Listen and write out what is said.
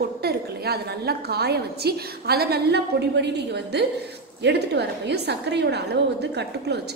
கொட்டை இருக்கு இல்லையா, அதை நல்லா காய வச்சு அதை நல்லா பொடி பண்ணி நீங்கள் வந்து எடுத்துகிட்டு வரப்பையும் சர்க்கரையோட அளவை வந்து கட்டுக்குள்ளே வச்சு.